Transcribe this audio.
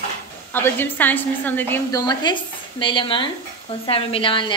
Ablacığım sen şimdi sana diyeyim domates, melemen, konserve melemenle.